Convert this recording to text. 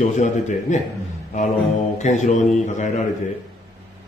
を失っててね、ケンシロウに抱えられて。